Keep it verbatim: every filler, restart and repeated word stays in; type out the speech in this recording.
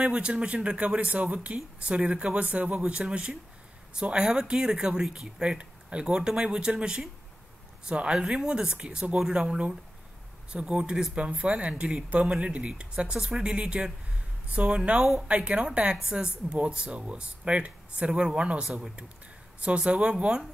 My virtual machine recovery server key, sorry, recover server virtual machine. So I have a key recovery key, right? I'll go to my virtual machine. So I'll remove this key. So go to download. So go to this P E M file and delete, permanently delete, successfully deleted. So now I cannot access both servers, right? Server one or server two. So server one.